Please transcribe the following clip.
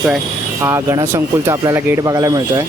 आहे. हा गणेश संकुलचा आपल्याला गेट बघायला मिळतो आहे.